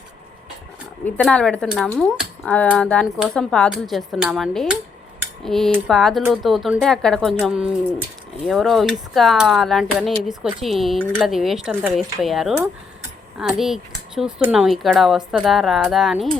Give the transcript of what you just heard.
విత్తనాలు పెడుతున్నాము. దానికోసం పాదులు చేస్తున్నామండి. ఈ పాదులు తోతుంటే అక్కడ కొంచెం ఎవరో ఇసుక అలాంటివన్నీ తీసుకొచ్చి ఇండ్లది వేస్ట్ అంతా వేసిపోయారు. అది చూస్తున్నాము, ఇక్కడ వస్తుందా రాదా అని.